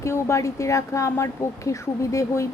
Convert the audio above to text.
বাড়িতে রাখা আমার পক্ষে সুবিধে হইবে।